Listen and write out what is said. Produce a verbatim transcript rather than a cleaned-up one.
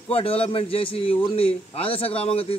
ఎక్కువ డెవలప్మెంట్ చేసి ఈ ఊరిని ఆదర్శ గ్రామంగా.